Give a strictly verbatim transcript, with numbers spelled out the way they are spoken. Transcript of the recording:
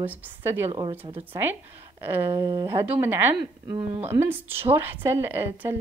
بستة ديال الاورو تسعة وتسعين. آه هادو من عام، من ست شهور حتى حتى.